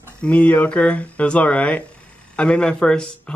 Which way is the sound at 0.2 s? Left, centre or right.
Centre.